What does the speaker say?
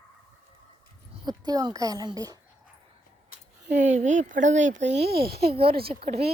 గుత్తి వంకాయలండి. ఇవి పొడుగైపోయి గోరు చిక్కుడివి.